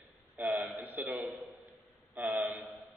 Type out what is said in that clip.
Instead of